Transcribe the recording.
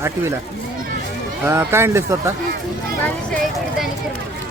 आठवीला. काय आणलेस तू आता? बालुशाही, उडदानी.